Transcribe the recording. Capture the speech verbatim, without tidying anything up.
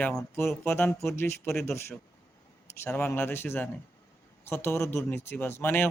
আহমদ, প্রধান পুলিশ পরিদর্শক, সারা বাংলাদেশে জানে কত বড় দুর্নীতিবাজ। মানে।